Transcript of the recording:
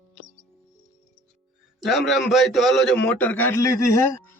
રામ રામ ભાઈ, તો હાલો જો મોટર કાઢી લીધી છે.